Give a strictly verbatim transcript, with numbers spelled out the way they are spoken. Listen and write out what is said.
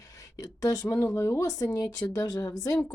Теж минулої осені чи даже взимку.